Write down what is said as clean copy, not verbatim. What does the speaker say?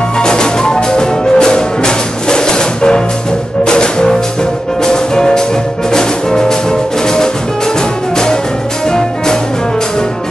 (no speech)